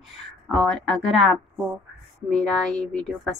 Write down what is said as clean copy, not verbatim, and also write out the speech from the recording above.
और अगर आपको मेरा ये वीडियो पसंद